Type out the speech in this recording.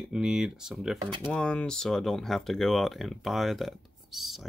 Need some different ones so I don't have to go out and buy that.